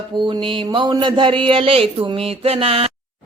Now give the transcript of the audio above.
पुणे मौन धरियले तुम्हीच ना.